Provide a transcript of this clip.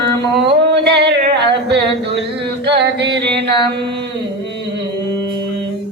মোদের আব্দুল কাদের নাম।